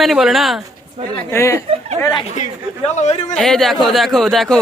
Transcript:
বলে না। এই দেখো দেখো দেখো।